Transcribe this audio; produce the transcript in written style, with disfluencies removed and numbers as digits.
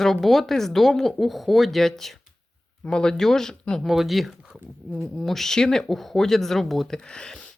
Роботи, з дому уходять. Молодёжь, ну, молоді мужчини уходять з роботи.